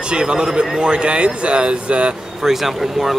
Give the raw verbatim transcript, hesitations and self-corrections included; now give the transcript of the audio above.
Achieve a little bit more gains as, uh, for example, more.